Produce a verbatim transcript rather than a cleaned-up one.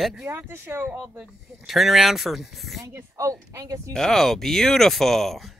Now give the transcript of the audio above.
You have to show all the pictures. Turn around for... Angus. Oh, Angus, you Oh, beautiful.